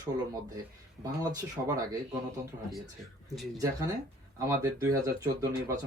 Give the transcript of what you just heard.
16-র মধ্যে বাংলাদেশে সবার আগে গণতন্ত্র হারিয়েছে, যেখানে আমাদের 2014 নির্বাচন।